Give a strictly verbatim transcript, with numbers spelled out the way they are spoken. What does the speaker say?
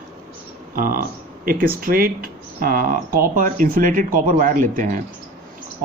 एक straight copper insulated copper wire लेते हैं।